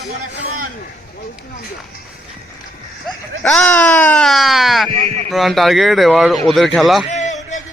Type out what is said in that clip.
Run target, এবার ওদের খেলা।